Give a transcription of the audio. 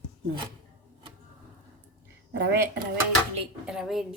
ನೋಡಿ, ರವೆ ಇಡ್ಲಿ.